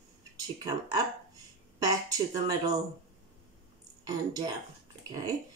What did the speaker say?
To come up, back to the middle, and down, okay?